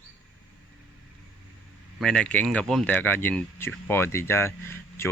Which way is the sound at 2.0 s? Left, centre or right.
Centre.